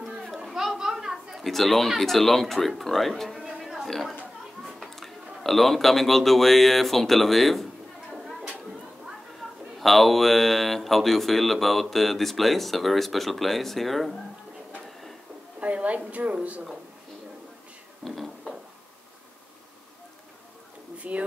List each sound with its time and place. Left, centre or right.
0.4 s chatter: centre
0.7 s speech: centre
3.4 s chatter: centre
4.6 s speech: centre
8.1 s a sound: centre
9.4 s a man's voice: centre
15.6 s a woman's voice: right
18.0 s a sound: centre
21.0 s a woman's voice: right